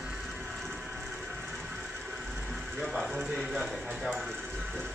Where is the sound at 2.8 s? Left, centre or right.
Centre.